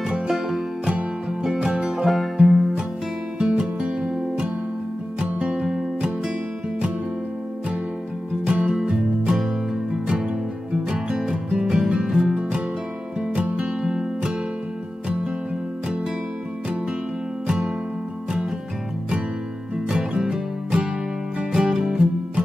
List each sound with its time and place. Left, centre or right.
1.4 s music: centre
1.9 s music: centre
3.3 s music: right
5.2 s music: right
8.5 s music: right
10.7 s music: right
11.7 s music: centre
13.8 s music: right
20.2 s music: centre